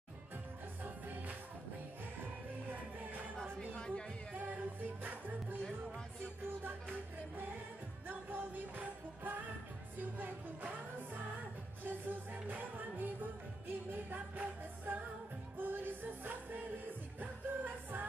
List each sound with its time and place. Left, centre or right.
0.8 s music: right
2.7 s music: right
3.5 s music: centre
4.3 s music: right
8.1 s music: right